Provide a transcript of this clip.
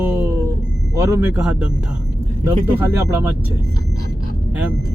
ઓરો મેં કહા દમ થા, દમ તો ખાલી આપણામાં જ છે એમ.